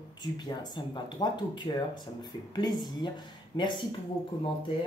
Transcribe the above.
du bien, ça me va droit au cœur, ça me fait plaisir. Merci pour vos commentaires.